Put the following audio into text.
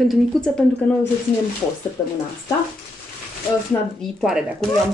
Pentru micuță, pentru că noi o să ținem post săptămâna asta. Săptămâna viitoare de acum. Eu am